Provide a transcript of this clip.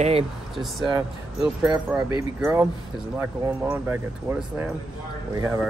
Hey, just a little prayer for our baby girl. There's a lot going on back at Tortoiseland. We have our